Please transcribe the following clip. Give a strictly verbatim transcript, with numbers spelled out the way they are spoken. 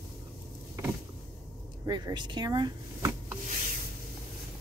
Reverse camera.